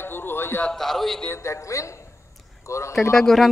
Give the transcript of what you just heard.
Когда Гауранга